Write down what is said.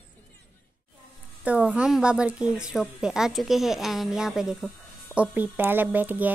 तो हम बाबर की शॉप पे आ चुके हैं एंड यहाँ पे देखो ओपी पहले बैठ गया।